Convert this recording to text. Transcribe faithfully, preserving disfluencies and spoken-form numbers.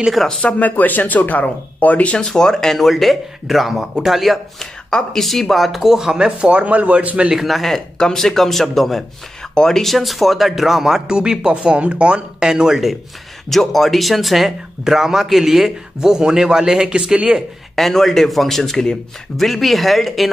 लिख रहा, सब मैं क्वेश्चन से उठा रहा हूं। Auditions for annual day drama उठा लिया। अब इसी बात को हमें फॉर्मल वर्ड्स में लिखना है, कम से कम शब्दों में। Auditions for the drama to be performed on annual day, जो ऑडिशंस हैं ड्रामा के लिए वो होने वाले हैं किसके लिए? Annual day functions के लिए। Will be held in.